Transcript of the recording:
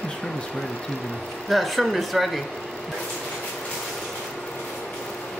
The shrimp is ready too. Yeah, shrimp is ready.